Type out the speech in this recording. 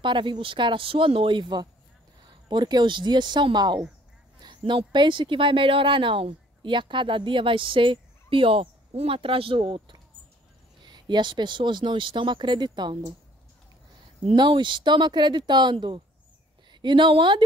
Para vir buscar a sua noiva, porque os dias são maus. Não pense que vai melhorar, não. E a cada dia vai ser pior, um atrás do outro. E as pessoas não estão acreditando. Não estão acreditando. E não ande.